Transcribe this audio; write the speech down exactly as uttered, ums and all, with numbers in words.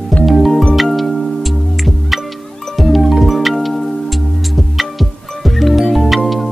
(no speech)